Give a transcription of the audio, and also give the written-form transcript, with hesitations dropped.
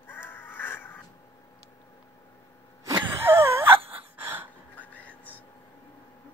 My pants.